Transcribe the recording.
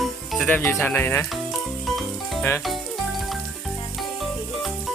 สแตมอยู่ชั้นไหนนะ ฮะ